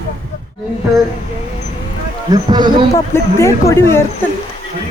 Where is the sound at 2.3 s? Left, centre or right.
Centre.